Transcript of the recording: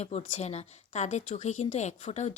পড়ছে না, তাদের চোখে কিন্তু এক ফোঁটাও।